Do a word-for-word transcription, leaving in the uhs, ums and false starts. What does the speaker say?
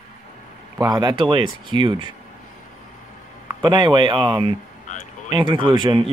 Wow, that delay is huge. But anyway, um, in conclusion,